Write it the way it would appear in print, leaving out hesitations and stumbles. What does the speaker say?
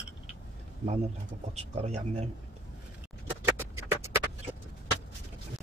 마늘하고 고춧가루 양념입니다.